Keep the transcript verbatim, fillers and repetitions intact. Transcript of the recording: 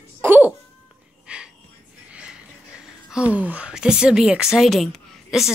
Cool. Oh, this will be exciting. This is.